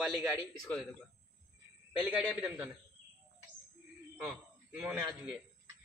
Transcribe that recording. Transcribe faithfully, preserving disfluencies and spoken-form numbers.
वाली गाड़ी इसको दे दूंगा। पहली गाड़ी આપી દમ તને. હા, મને આ જોઈએ.